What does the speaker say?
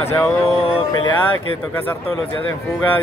Demasiado peleada, que toca estar todos los días en fuga.